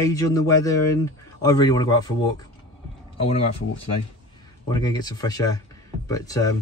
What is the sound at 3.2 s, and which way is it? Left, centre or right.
Speech, centre.